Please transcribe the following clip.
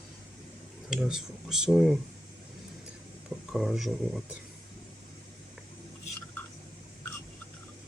Зараз фокусую, покажу. От.